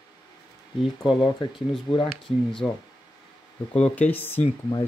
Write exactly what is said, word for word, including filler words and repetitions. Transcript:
E coloca aqui nos buraquinhos, ó. Eu coloquei cinco, mas